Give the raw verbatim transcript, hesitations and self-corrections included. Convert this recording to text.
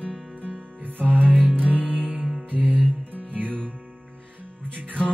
If I needed you, would you come?